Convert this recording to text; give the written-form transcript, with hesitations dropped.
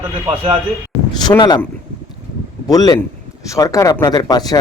আপনাদের পাশে আছে। শোনালাম, বললেন সরকার আপনাদের পাশে।